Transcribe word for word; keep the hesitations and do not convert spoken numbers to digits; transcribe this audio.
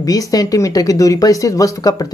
बीस सेंटीमीटर की दूरी पर स्थित वस्तु का।